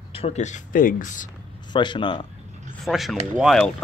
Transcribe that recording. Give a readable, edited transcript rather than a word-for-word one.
Turkish figs, fresh and wild.